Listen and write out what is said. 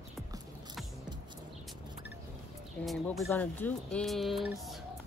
And what we're gonna do is